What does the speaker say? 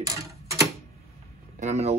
And I'm gonna